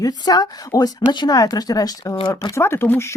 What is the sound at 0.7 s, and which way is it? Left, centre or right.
Speech, left.